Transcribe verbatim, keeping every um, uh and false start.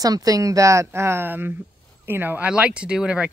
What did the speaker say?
Something that, um, you know, I like to do whenever I